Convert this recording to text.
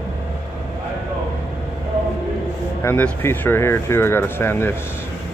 And this piece right here too, I gotta sand this.